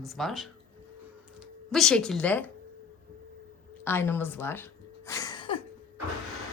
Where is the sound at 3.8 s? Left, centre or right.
Centre.